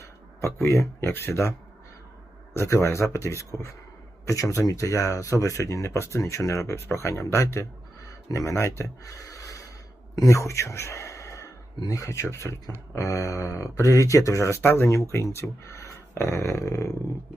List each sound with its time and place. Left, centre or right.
0.0 s speech: left